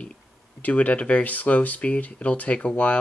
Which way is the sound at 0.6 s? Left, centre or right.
Left.